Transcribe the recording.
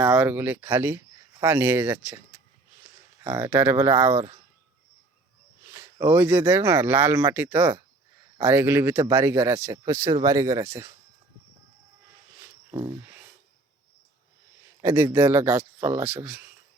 আওয়ারগুলি খালি পানি হয়ে যাচ্ছে। হ্যাঁ, এটারে বলে আওয়ার। ওই যে দেখ না লাল মাটি তো, আর এগুলির ভিতরে বাড়িঘর আছে, প্রচুর বাড়িঘর আছে। এদিক দিয়ে হলো গাছপালা সব।